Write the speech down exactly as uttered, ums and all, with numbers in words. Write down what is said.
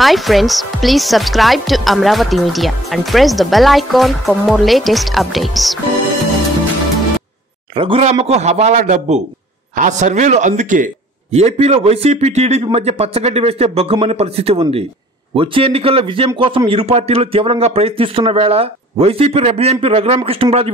Hi friends, please subscribe to Amravati Media and press the bell icon for more latest updates. రఘురామకు హవాలా డబ్బు, ఆ సర్వేలు అందుకే. ఏపీలో YCP TDP మధ్య పచ్చగడ్డి వేస్తే బగ్గుమని పరిస్థితి ఉంది. వచ్చే ఎన్నికల్లో విజయం కోసం ఇరు పార్టీలు తీవ్రంగా ప్రయత్నిస్తున్న వేళ YCP rebel MP Raghuramakrishnaraju.